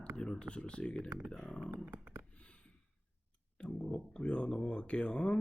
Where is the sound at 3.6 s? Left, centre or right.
Left.